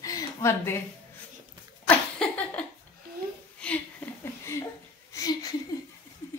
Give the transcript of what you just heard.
मत दे।